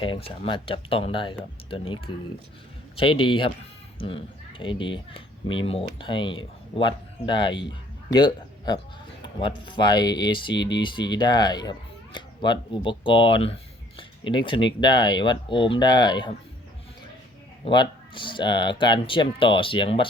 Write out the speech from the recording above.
พงสามารถจับต้องได้ครับ ตัวนี้คือ ใช้ดีครับ ใช้ดีมีโหมดให้วัดได้เยอะครับ วัดไฟ AC DC ได้ครับ วัดอุปกรณ์ อิเล็กทรอนิกส์ได้ วัดโอห์มได้ครับ วัด การเชื่อมต่อเสียงบัส